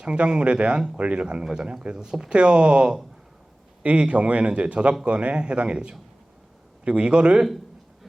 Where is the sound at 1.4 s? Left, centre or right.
Centre.